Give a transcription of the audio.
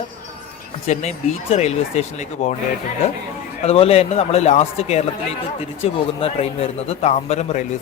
Chennai beach railway സ്റ്റേഷനിലേക്ക് പോകേണ്ടതായിട്ടുണ്ട്. അതുപോലെ തന്നെ നമ്മൾ ലാസ്റ്റ് കേരളത്തിലേക്ക് തിരിച്ചു പോകുന്ന ട്രെയിൻ വരുന്നത് താമ്പരം റെയിൽവേ.